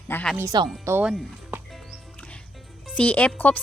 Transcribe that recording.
นะคะ มี 2 ต้น CF ครบ